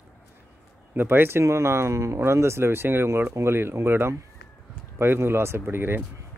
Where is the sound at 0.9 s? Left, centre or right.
Right.